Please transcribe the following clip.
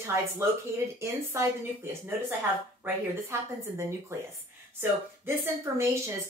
Located inside the nucleus. Notice I have right here, this happens in the nucleus. So this information is